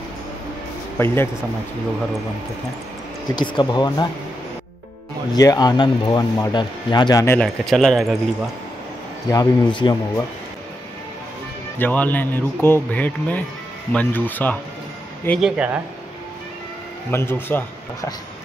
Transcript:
पहले के समय के जो घर वो बनते थे। ये किसका भवन है? ये आनंद भवन मॉडल, यहाँ जाने लायक है, चला जाएगा अगली बार। यहाँ भी म्यूजियम होगा। जवाहरलाल नेहरू को भेंट में मंजूसा। ये क्या है? मंजूसा।